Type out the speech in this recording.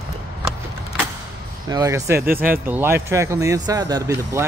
Now, like I said, this has the LifeTrak on the inside. That'll be the black.